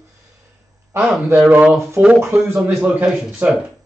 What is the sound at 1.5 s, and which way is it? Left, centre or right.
A man's voice, centre.